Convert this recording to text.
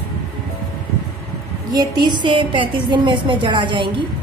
ये 30 से 35 दिन में इसमें जड़ आ जाएंगी।